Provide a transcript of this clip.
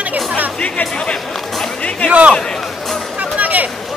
괜찮아. 밀어. 차분하게.